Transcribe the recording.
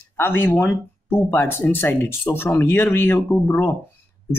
Now we want two parts inside it. So from here we have to draw.